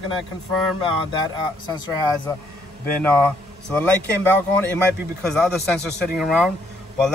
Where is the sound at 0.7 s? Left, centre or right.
Centre.